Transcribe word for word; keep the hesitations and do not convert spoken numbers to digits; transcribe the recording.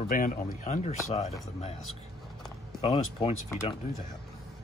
Band on the underside of the mask. Bonus points if you don't do that.